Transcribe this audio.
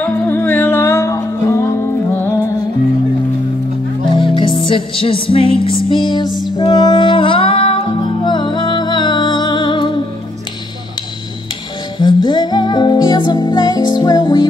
Alone, 'cause it just makes me strong. And there is a place where we